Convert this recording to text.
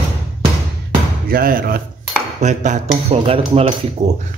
Já era, ó. A corrente tava tão folgada como ela ficou.